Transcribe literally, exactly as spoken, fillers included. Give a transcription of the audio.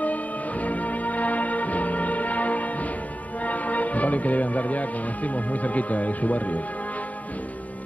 Un palio que debe andar ya, como decimos, muy cerquita de su barrio.